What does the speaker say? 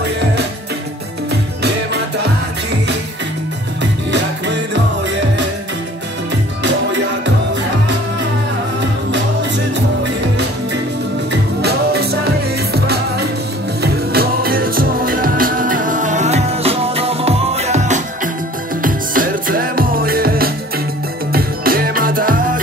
Nie ma takich jak my dwoje, bo ja kocham oczy twoje do szaleństwa, do wieczora. Żono moja, serce moje, nie ma takich.